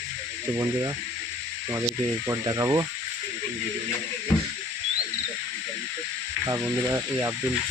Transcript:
তো বন্ধুরা, তোমাদেরকে এরপর দেখাবো। আর বন্ধুরা, এই আব্দুল।